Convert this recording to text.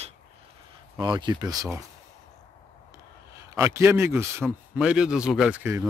Ó aqui, pessoal. Aqui, amigos, a maioria dos lugares que